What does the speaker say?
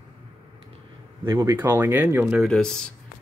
They will be calling in. You'll notice